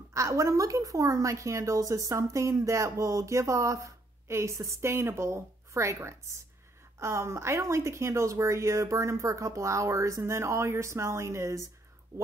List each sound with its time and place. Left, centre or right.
0.1 s a woman's voice: right